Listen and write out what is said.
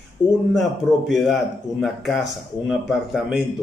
Una propiedad, una casa, un apartamento.